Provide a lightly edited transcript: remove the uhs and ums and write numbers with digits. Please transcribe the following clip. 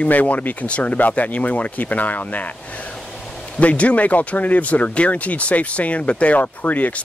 You may want to be concerned about that, and you may want to keep an eye on that. They do make alternatives that are guaranteed safe sand, but they are pretty expensive.